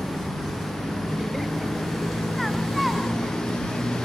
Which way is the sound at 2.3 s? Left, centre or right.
Centre.